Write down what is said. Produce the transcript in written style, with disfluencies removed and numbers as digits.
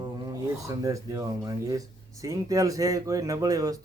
હું એ જ સંદેશ દેવા માંગીશ, સિંગ તેલ છે એ કોઈ નબળી વસ્તુ.